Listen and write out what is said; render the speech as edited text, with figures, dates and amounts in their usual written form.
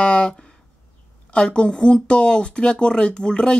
al conjunto austriaco Red Bull Racing.